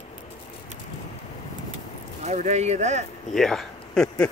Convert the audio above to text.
Every day you get that. Yeah.